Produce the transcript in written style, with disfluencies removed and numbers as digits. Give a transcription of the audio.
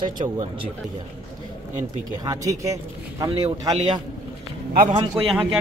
54 जी NPK। हाँ ठीक है, हमने उठा लिया। अब हमको यहाँ क्या।